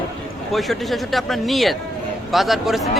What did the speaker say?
65-66 আপনার নিয়ত। বাজার পরিস্থিতি।